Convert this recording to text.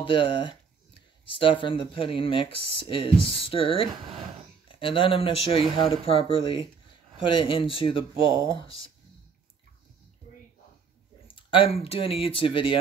The stuff from the pudding mix is stirred, and then I'm going to show you how to properly put it into the bowl. I'm doing a YouTube video.